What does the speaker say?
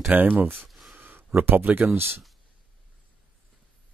Time of Republicans.